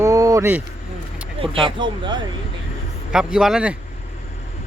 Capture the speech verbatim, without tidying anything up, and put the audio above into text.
นี่ คนขับ ขับกี่วันแล้วเนี่ย?